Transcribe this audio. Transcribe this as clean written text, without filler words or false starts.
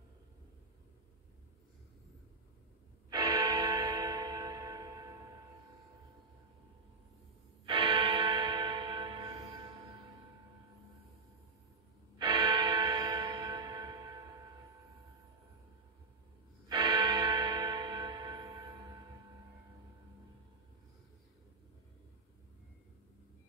(no speech)